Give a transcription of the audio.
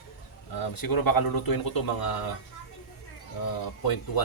Siguro baka lulutuin ko to mga 0.1.